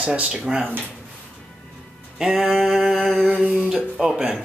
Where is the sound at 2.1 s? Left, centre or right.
Centre.